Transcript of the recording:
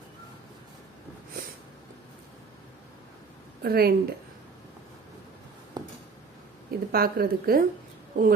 2. இது பார்க்குறதுக்கு.